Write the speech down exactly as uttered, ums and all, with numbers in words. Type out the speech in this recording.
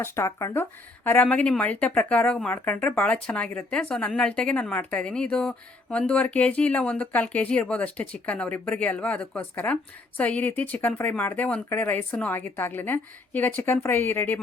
ಅಷ್ಟು ಹಾಕ್ಕೊಂಡು ಆರಾಮಾಗಿ ನಿಮ್ಮ ಅಳತೆ ಪ್ರಕಾರ ಮಾಡ್ಕೊಂಡ್ರೆ ಭಾಳ ಚೆನ್ನಾಗಿರುತ್ತೆ. ಸೊ ನನ್ನ ಅಳತೆಗೆ ನಾನು ಮಾಡ್ತಾಯಿದ್ದೀನಿ. ಇದು ಒಂದೂವರೆ ಕೆ ಜಿ ಇಲ್ಲ ಒಂದು ಕಾಲು ಕೆ ಜಿ ಇರ್ಬೋದು ಅಷ್ಟೇ ಚಿಕನ್, ಅವರಿಬ್ಬರಿಗೆ ಅಲ್ವಾ, ಅದಕ್ಕೋಸ್ಕರ. ಸೊ ಈ ರೀತಿ ಚಿಕನ್ ಫ್ರೈ ಮಾಡಿದೆ. ಒಂದು ಕಡೆ ರೈಸೂ ಆಗಿತ್ತಾಗ್ಲೇ. ಈಗ chicken fry ready.